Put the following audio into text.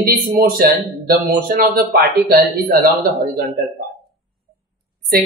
In this motion, the motion of the particle is along the horizontal path.